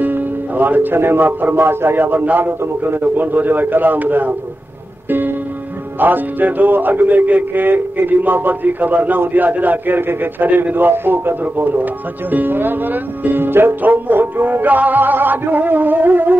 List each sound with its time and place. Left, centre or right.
0.0 s a man's voice: right
5.9 s a man's voice: right